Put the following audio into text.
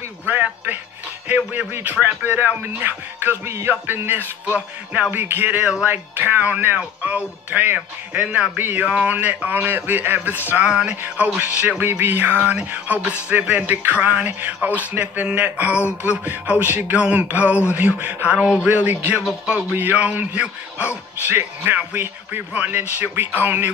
We rap it, here we trap it out now, cause we up in this flow. Now we get it like down now, oh damn. And I be on it, we ever on it. Oh shit, we be on it. Oh, we sipping the chronic. Oh, sniffing that old glue. Oh shit, going bold you. I don't really give a fuck, we own you. Oh shit, now we running shit, we own you.